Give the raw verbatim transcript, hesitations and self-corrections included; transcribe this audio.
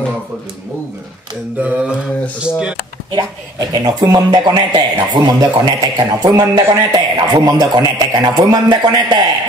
Motherfuckers moving. And uh, Mira, es que nos fuimos de conete, nos fuimos de conete, que nos fuimos de conete, nos fuimos de conete, que nos fuimos de conete.